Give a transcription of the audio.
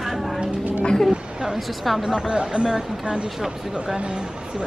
Darren's just found another American candy shop, so we've got to go in here, see what